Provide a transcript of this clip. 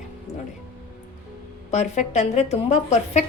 ನೋಡಿ, ಪರ್ಫೆಕ್ಟ್ ಅಂದರೆ ತುಂಬ ಪರ್ಫೆಕ್ಟ್.